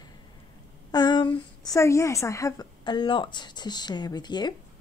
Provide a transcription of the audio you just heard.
So yes, I have a lot to share with you.